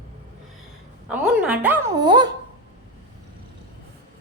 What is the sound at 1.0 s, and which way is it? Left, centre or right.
Dog, centre.